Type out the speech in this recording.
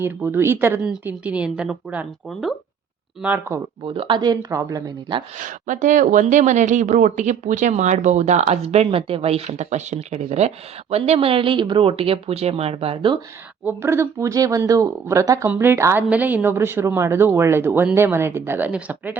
ಇರ್ಬೋದು, ಈ ಥರದನ್ನ ತಿಂತೀನಿ ಅಂತಲೂ ಕೂಡ ಅಂದ್ಕೊಂಡು ಮಾಡ್ಕೋಬೋದು. ಅದೇನು ಪ್ರಾಬ್ಲಮ್ ಏನಿಲ್ಲ. ಮತ್ತು ಒಂದೇ ಮನೆಯಲ್ಲಿ ಇಬ್ಬರು ಒಟ್ಟಿಗೆ ಪೂಜೆ ಮಾಡಬಹುದಾ ಹಸ್ಬೆಂಡ್ ಮತ್ತು ವೈಫ್ ಅಂತ ಕ್ವೆಶನ್ ಕೇಳಿದರೆ, ಒಂದೇ ಮನೆಯಲ್ಲಿ ಇಬ್ಬರು ಒಟ್ಟಿಗೆ ಪೂಜೆ ಮಾಡಬಾರ್ದು. ಒಬ್ರದ್ದು ಪೂಜೆ ಒಂದು ವ್ರತ ಕಂಪ್ಲೀಟ್ ಆದಮೇಲೆ ಇನ್ನೊಬ್ಬರು ಶುರು ಮಾಡೋದು ಒಳ್ಳೆಯದು. ಒಂದೇ ಮನೇಲಿದ್ದಾಗ ನೀವು ಸಪ್ರೇಟ್.